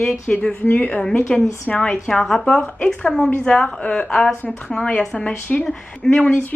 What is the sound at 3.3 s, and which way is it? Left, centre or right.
A woman's voice, left.